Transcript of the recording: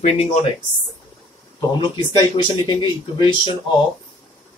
Depending on x. तो हम लोग किसका इक्वेशन लिखेंगे? Equation of.